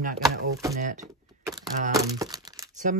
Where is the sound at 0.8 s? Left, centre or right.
Right.